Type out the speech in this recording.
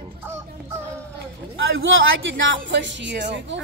Well, I did not push you.